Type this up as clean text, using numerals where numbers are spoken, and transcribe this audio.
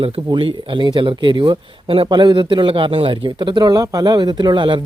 ചിലർക്ക് പുളി അല്ലെങ്കിൽ ചിലർക്ക് എരിവ്, അങ്ങനെ പല വിധത്തിലുള്ള കാരണങ്ങളായിരിക്കും. ഇത്തരത്തിലുള്ള പല വിധത്തിലുള്ള അലർജി.